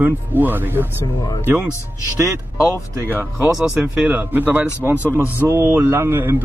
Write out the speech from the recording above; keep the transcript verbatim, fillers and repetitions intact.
fünf Uhr, Digga. siebzehn Uhr, Alter. Jungs, steht auf, Digga. Raus aus den Federn. Mittlerweile ist es bei uns so immer so lange im